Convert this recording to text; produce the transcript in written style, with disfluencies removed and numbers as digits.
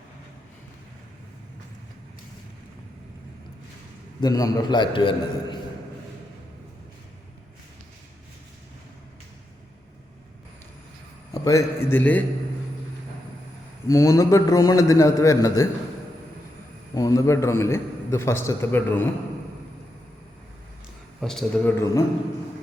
ഇതാണ് നമ്മുടെ ഫ്ലാറ്റ് വരുന്നത്. അപ്പോൾ ഇതിൽ 3 ബെഡ്റൂമാണ് ഇതിനകത്ത് വരുന്നത്. 3 ബെഡ്റൂമിൽ ഇത് ഫസ്റ്റത്തെ ബെഡ്റൂം.